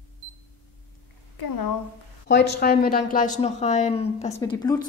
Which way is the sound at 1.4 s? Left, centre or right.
Left.